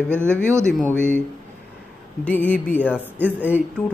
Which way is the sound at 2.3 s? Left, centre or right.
Centre.